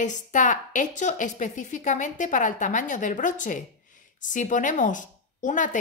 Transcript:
Está hecho específicamente para el tamaño del broche. Si ponemos una